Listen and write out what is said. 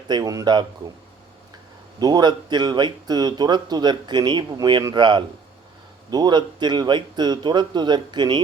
உண்டாக்கும். தூரத்தில் வைத்து துரத்துதற்கு நீ முயன்றால், தூரத்தில் வைத்து துரத்துதற்கு நீ.